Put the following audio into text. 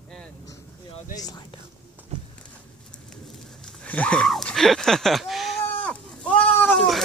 And, you know, they... Slide down.